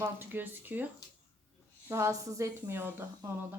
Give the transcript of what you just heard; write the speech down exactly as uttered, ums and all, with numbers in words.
Bantı gözüküyor. Rahatsız etmiyor o da onu da.